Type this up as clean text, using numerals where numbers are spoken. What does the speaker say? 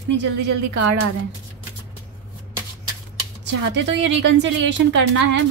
इतनी जल्दी जल्दी कार्ड आ रहे हैं। चाहते तो ये रिकंसिलिएशन करना है,